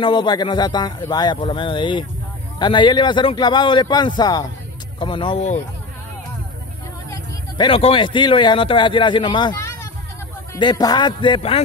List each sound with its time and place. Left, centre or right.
0.0 s speech: centre
7.1 s speech: centre